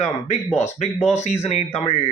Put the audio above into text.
Bigg Boss season 8 Tamil.